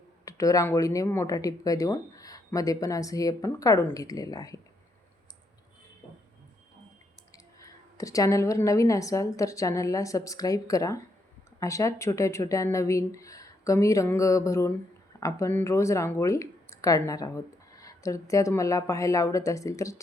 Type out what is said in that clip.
रांगोळीने मोठा ठिपका देऊन मध्ये पण असं हे आपण काढून घेतलेलं आहे. तर चॅनलवर नवीन असाल तर चॅनलला सबस्क्राईब करा. अशाच छोट्या छोट्या नवीन कमी रंग भरून आपण रोज रांगोळी काढणार आहोत. तर त्या तुम्हाला पाहायला आवडत असतील तर.